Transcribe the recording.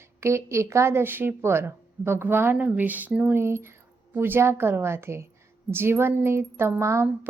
કે એકાદશી પર ભગવાન વિષ્ણુની પૂજા કરવાથી જીવનની તમામ.